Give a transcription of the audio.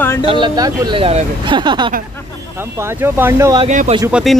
हम लद्दाख बोलने जा रहे थे। हम पांचों पांडव आ गए हैं पशुपति।